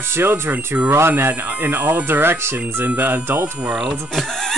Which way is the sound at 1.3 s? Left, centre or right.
Right.